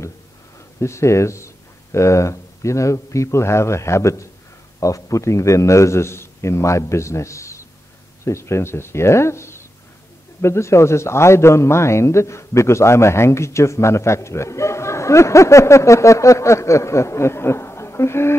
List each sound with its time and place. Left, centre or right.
0.7 s a man's voice: left